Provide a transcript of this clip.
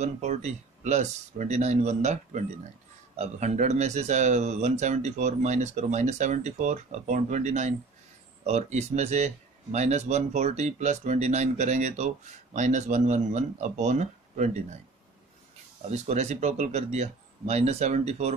140 plus 29 1 दा 29। अब 100 में से 174 माइनस करो, -74 अपॉन 29, और इसमें से -140 प्लस 29 करेंगे तो -111 अपॉन 29। अब इसको रेसिप्रोकल कर दिया, -74।